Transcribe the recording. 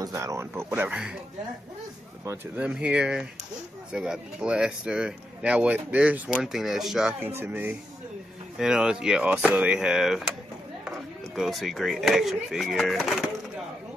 One's not on, but whatever. A bunch of them here. Still got the blaster. Now, what? There's one thing that's shocking to me. And yeah, also they have a Ghostly Great action figure.